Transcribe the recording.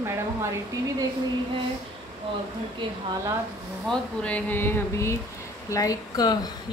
Madam हमारी TV देख रही है और घर के हालात बहुत बुरे हैं अभी। लाइक।